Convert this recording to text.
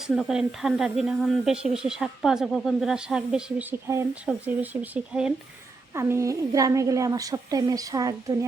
পছন্দ করেন। ঠান্ডার দিন এখন বেশি বেশি শাক পাওয়া যাবো বন্ধুরা, শাক বেশি বেশি খায়েন, সবজি বেশি বেশি খায়েন। আমি গ্রামে গেলে আমার সব টাইমে শাক, ধনিয়া।